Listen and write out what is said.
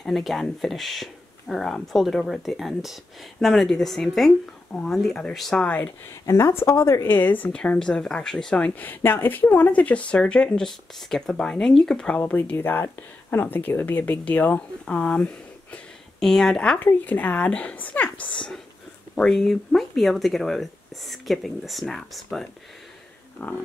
And again, finish or fold it over at the end. And I'm going to do the same thing on the other side. And that's all there is in terms of actually sewing. Now, if you wanted to just serge it and just skip the binding, you could probably do that. I don't think it would be a big deal. And after, you can add snaps, or you might be able to get away with skipping the snaps, but